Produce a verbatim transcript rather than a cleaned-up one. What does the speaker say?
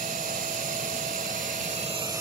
(no speech)